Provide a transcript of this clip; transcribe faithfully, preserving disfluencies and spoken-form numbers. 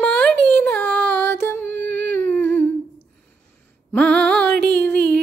മണിനാദം മാടി.